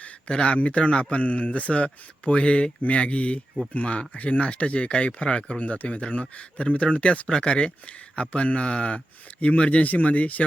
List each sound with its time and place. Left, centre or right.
0.0 s speech: left